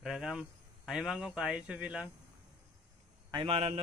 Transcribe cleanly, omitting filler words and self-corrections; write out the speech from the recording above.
Régam, aimangkom kaisubilang. Aimanam.